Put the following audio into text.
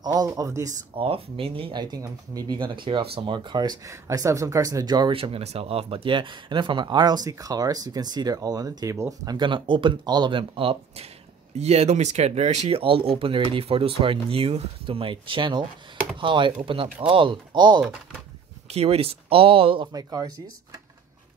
All of this off. Mainly, I think I'm maybe gonna clear off some more cars. I still have some cars in the drawer which I'm gonna sell off, but yeah. And then for my RLC cars, you can see they're all on the table. I'm gonna open all of them up. Yeah, don't be scared, they're actually all open already. For those who are new to my channel, how I open up all, keyword is all of my cars is.